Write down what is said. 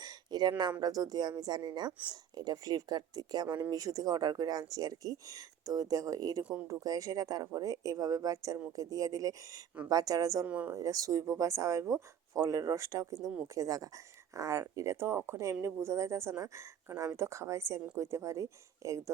এটার নামটা যদিও আমি জানি না, এটা ফ্লিপকার্ট থেকে মানে মিশো থেকে অর্ডার করে আনছি আর কি। তো দেখো এরকম ঢুকায় সেটা তারপরে এভাবে বাচ্চার মুখে দিয়ে দিলে বাচ্চারা জন্ম এটা শুইব বা চাবাইবো, ফলের রসটাও কিন্তু মুখে জাগা। আর এটা তো ওখানে এমনি বোঝা যাইতেছে না, কারণ আমি তো খাওয়াইছি, আমি কইতে পারি একদম।